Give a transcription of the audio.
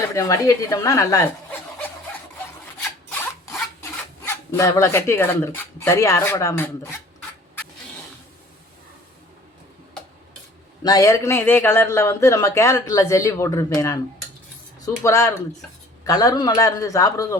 இப்படி வடிகட்டிட்டோம்னா நல்லாயிருக்கும். இந்த இவ்வளோ கட்டி கிடந்துருக்கு, சரியாக அரைப்படாமல் இருந்திருக்கு. நான் ஏற்கனவே இதே கலரில் வந்து நம்ம கேரட்டில் ஜெல்லி போட்டிருப்பேன் நான். சூப்பராக இருந்துச்சு, கலரும் நல்லா இருந்துச்சு, சாப்பிட்றதுக்கு.